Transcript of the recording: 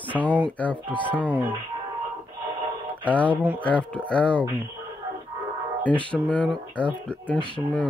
Song after song, album after album, instrumental after instrumental.